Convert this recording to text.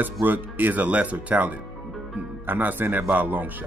Westbrook is a lesser talent. I'm not saying that by a long shot.